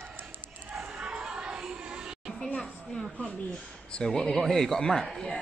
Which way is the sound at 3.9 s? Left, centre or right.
Centre.